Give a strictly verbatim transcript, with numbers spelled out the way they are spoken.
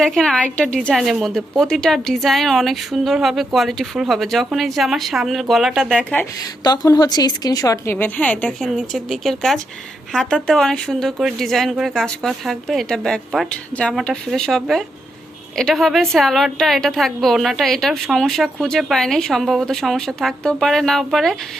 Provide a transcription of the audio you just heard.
দেখেন আরেকটা ডিজাইনের মধ্যে, প্রতিটা ডিজাইন অনেক সুন্দর হবে, কোয়ালিটিফুল হবে। যখন এই যে আমার সামনের গলাটা দেখায় তখন হচ্ছে স্ক্রিনশট নেবেন। হ্যাঁ, দেখেন নিচের দিকের কাজ, হাতাতেও অনেক সুন্দর করে ডিজাইন করে কাজ করা থাকবে। এটা ব্যাক পার্ট, জামাটা ফ্রেশ হবে। এটা হবে সালোয়ারটা, এটা থাকবে ওড়নাটা। এটার সমস্যা খুঁজে পায়নি, সম্ভবত সমস্যা থাকতেও পারে নাও পারে।